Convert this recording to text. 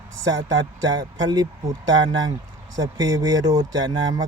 Satañca baliputtānaṃ sabbe verocanāmakā.